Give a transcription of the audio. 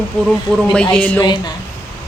Purong-purong may With ice yelo. rin, ah.